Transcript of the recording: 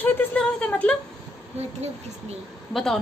रोहित इसलिए रोहित है मतलब? मतलब कुछ नहीं। बताओ।